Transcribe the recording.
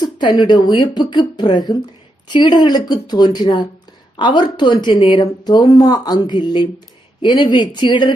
தன்னுடைய உயிர்ப்புக்கு பிறகு சீடர்களுக்கு தோன்றினார். அவர் தோன்றிய நேரம் தோமா அங்கில்லை. எனவே சீடர்கள்.